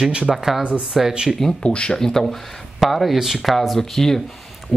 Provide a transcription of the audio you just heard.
Da casa 7 em Pushya. Então, para este caso aqui,